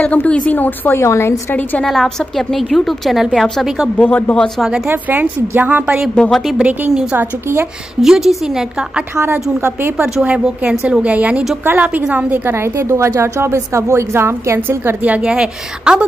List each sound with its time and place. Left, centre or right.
0.0 s a woman's voice: left
0.9 s a woman's voice: left
1.9 s a woman's voice: centre
4.0 s a woman's voice: left
4.6 s a woman's voice: centre
4.8 s a woman's voice: right
6.2 s a woman's voice: centre
6.9 s a woman's voice: centre
9.1 s a woman's voice: right
10.1 s a woman's voice: centre
12.7 s a woman's voice: right
15.0 s a woman's voice: centre